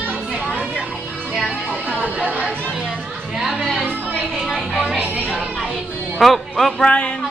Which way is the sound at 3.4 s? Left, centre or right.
Centre.